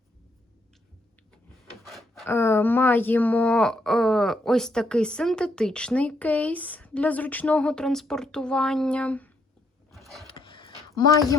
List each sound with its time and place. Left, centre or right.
1.8 s speech: centre
9.9 s vehicle: centre
10.2 s a sound: centre